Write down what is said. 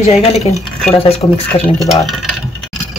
जाएगा, लेकिन थोड़ा सा इसको मिक्स करने के बाद।